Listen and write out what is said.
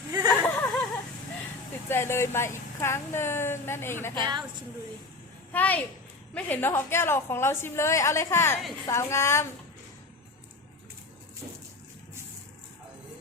ติดใจเลยมาอีกครั้งหนึ่งนั่นเองนะคะ แก้วชิมดูดิ ใช่ ไม่เห็นน้องหอมแก้วหรอกของเราชิมเลย เอาเลยค่ะ สาวงาม